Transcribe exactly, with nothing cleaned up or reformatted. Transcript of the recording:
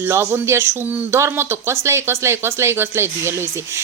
লবণ দিয়া সুন্দর মতো কসলাই কসলাই কসলাই কসলাই দিয়ে লইছি।